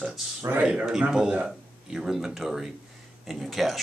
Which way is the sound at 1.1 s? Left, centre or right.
Centre.